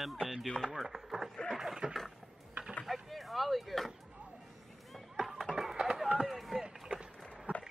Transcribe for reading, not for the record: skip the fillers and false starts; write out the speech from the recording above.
And doing work. I can't ollie good. I can ollie like this.